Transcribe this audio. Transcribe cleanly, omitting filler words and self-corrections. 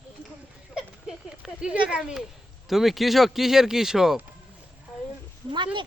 কৃষক আমি। তুমি কৃষক? কিসের কৃষক? মাঠে।